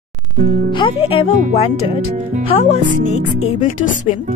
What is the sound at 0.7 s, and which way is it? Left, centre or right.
Speech, centre.